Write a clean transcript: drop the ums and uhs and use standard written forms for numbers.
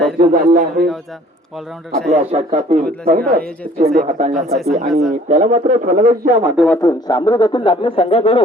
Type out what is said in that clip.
सज्ज झालेला आहे गावचा ऑलराऊंडर. आपल्या षटकातील पहिला चेंडू हाताळण्यासाठी आणि त्याला मात्र फलंदाजीच्या माध्यमातून सामोरे जातील आपल्या संघाकडून.